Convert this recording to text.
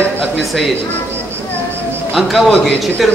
От мясоедения. Онкология 14.